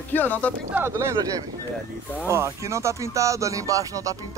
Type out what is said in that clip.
Aqui, ó, não tá pintado, lembra, Jamie? É, ali tá. Ó, aqui não tá pintado, ali embaixo não tá pintado.